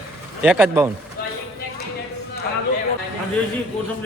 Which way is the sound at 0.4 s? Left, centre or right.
Centre.